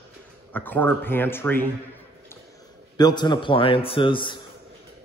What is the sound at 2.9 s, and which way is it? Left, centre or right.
A man's voice, centre.